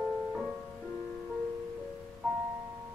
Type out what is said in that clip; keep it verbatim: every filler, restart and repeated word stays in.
(no speech)